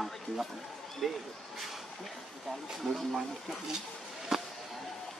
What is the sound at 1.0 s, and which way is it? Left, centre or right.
Speech, centre.